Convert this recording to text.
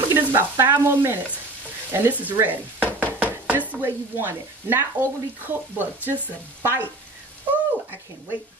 Look at this, about 5 more minutes, and this is ready. This is where you want it. Not overly cooked, but just a bite. Ooh, I can't wait.